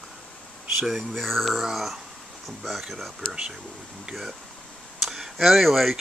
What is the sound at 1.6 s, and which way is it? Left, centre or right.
Speech, centre.